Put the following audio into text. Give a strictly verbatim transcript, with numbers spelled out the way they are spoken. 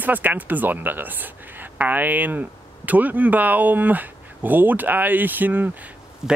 Ist was ganz Besonderes. Ein Tulpenbaum, Roteichen,